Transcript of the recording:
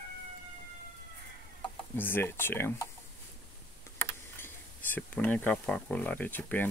10. Se pune capacul la recipient.